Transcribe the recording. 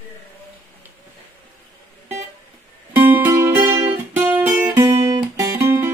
(no speech)